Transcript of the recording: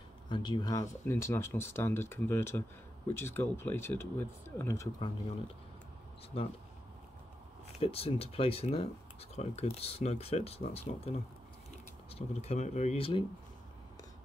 And you have an international standard converter which is gold plated with Onoto branding on it. So that fits into place in there. It's quite a good snug fit, so that's not gonna come out very easily.